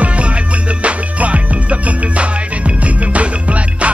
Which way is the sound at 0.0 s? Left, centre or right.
Right.